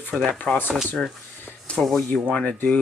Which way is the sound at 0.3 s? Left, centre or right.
Left.